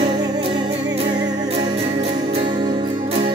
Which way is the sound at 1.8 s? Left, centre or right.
Right.